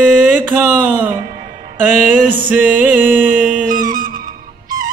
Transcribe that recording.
देखा ऐसे।